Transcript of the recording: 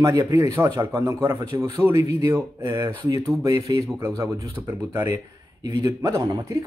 Prima di aprire i social, quando ancora facevo solo i video su YouTube e Facebook, la usavo giusto per buttare i video. Madonna, ma ti ricordi?